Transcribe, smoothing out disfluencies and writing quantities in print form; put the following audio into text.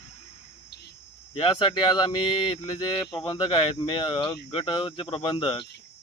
यासाठी आज आम्ही इथले जे प्रबंधक आहेत, गट जे प्रबंधक.